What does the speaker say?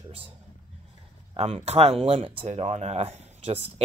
I'm kind of limited on just